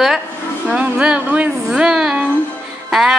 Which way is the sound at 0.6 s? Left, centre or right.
Centre.